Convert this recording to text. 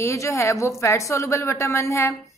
ए जो है वो fat soluble vitamin है।